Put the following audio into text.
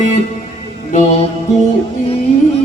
ดอกกุ